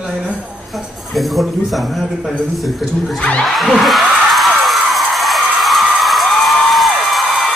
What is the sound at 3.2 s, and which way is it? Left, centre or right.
Music, centre.